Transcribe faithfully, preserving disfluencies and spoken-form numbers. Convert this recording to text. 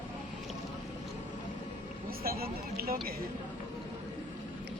উস্তাদ উঠলো কে?